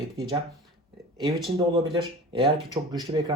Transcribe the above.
Ekleyeceğim. Ev içinde olabilir. Eğer ki çok güçlü bir ekran